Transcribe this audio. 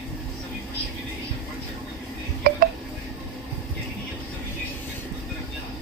सभी पश्चिमी देश अब बढ़ चढ़कर यूक्रेन की मदद कर रहे हैं। यही नहीं, अब सभी देशों के समंदर अपने।